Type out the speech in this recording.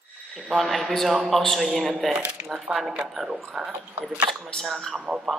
Λοιπόν, ελπίζω όσο γίνεται να φάνηκαν τα ρούχα, γιατί βρίσκομαι σε έναν χαμό πάνω.